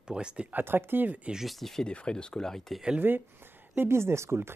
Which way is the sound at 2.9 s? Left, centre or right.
Right.